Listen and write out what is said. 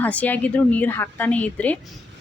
ಹಸಿಯಾಗಿದ್ದರೂ ನೀರು ಹಾಕ್ತಾನೆ ಇದ್ದರೆ.